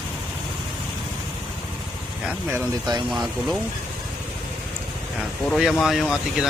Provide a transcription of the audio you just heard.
Yan, meron din tayong mga gulong. Yan, puro Yamaha yung ating